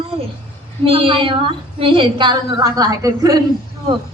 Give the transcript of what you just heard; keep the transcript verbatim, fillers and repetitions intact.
มี ทำไมวะ มีเหตุการณ์หลากหลายเกิดขึ้น ถูก